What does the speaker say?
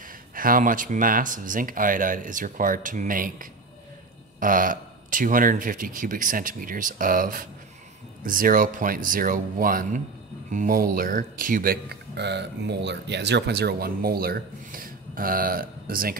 How much mass of zinc iodide is required to make 250 cubic centimeters of 0.01 molar cubic molar, yeah, 0.01 molar zinc